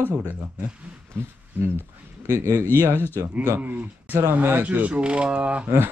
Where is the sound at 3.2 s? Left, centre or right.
Right.